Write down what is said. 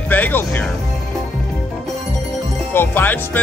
Bageled here. Well, 5 spins.